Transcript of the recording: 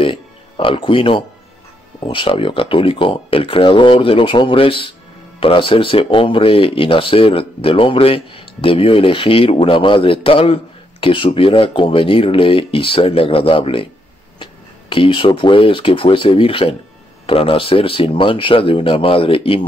Alcuino, un sabio católico, el creador de los hombres, para hacerse hombre y nacer del hombre, debió elegir una madre tal que supiera convenirle y serle agradable. Quiso pues que fuese virgen, para nacer sin mancha de una madre.